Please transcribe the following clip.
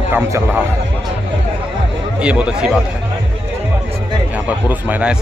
काम चल रहा है, ये बहुत अच्छी बात है। यहाँ पर पुरुष महिलाएं।